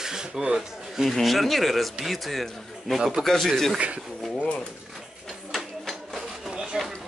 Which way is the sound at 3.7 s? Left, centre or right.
Right.